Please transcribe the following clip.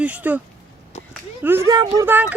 Düştü. Rüzgar buradan.